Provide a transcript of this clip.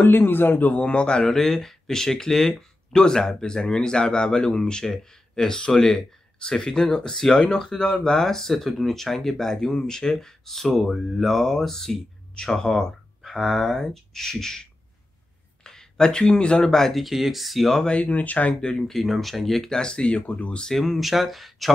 میزان دوم ما قراره به شکل دو ضرب بزنیم، یعنی ضرب اول اون می‌شه سل سفید سیاه نقطه دار و سه تا دونه چنگ بعدی اون می‌شه سل لا سی، 4 5 6. و توی میزان بعدی که یک سیاه و یه دونه چنگ داریم که اینا می‌شن یک دسته، 1 و 2 و 3 می‌شن.